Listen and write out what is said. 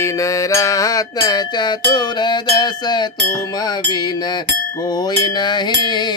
रत्न चतुर्दश तुम बिन कोई नहीं।